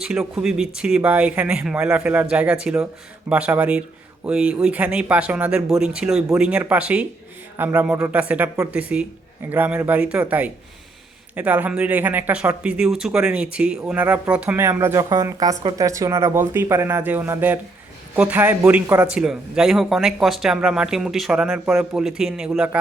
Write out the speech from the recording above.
ছিল খুবই বিচ্ছিরি, বা এখানে ময়লা ফেলার জায়গা ছিল বাসাবাড়ির, ওইখানেই পাশে ওনাদের বোরিং ছিল, ওই বোরিংয়ের পাশেই আমরা মোটরটা সেট আপ করতেছি, গ্রামের বাড়ি তো তাই। এটা আলহামদুলিল্লাহ এখানে একটা শর্ট পিস দিয়ে উঁচু করে নিচ্ছি। ওনারা প্রথমে আমরা যখন কাজ করতে আসছি ওনারা বলতেই পারে না যে ওনাদের কোথায় বোরিং করা ছিল। যাই হোক, অনেক কষ্টে আমরা মাটি মুটি সরানোর পরে পলিথিন এগুলা।